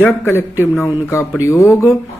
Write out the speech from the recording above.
जब collective noun का प्रयोग